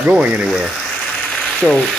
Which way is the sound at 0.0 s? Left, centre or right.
Right.